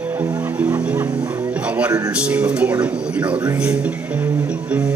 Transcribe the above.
I wanted her to seem affordable, you know what I mean?